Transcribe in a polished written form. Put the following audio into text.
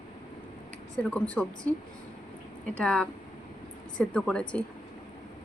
সেরকম সবজি এটা সেদ্ধ করেছি।